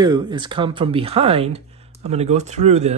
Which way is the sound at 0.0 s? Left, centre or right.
Centre.